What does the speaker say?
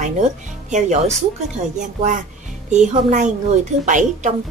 Nước theo dõi suốt cái thời gian qua. Thì hôm nay người thứ bảy trong.